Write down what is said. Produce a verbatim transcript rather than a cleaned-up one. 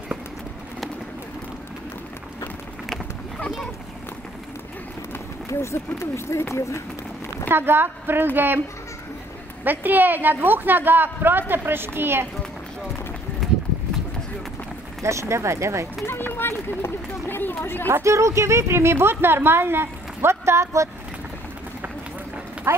Я уже запуталась, что я делаю. На ногах прыгаем. Быстрее, на двух ногах, просто прыжки. Даша, давай, давай. Она мне маленькая, мне неудобно. А ты руки выпрями, будет нормально. Вот так вот.